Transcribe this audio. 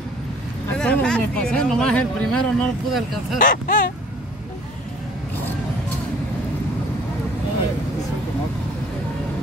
A todos me pasé, nomás el primero no lo pude alcanzar.